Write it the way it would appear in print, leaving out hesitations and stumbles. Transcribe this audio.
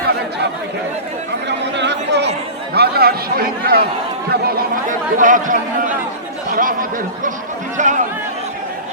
ছাপ রেখে আমরা মনে রাখবো, গাজার শহীদরা কেবল আমাদের দোয়া চান না, তারা আমাদের প্রস্তুতি চান।